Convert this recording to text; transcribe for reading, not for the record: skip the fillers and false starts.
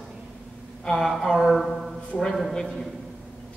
Are forever with you.